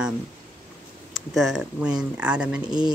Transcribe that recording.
When Adam and Eve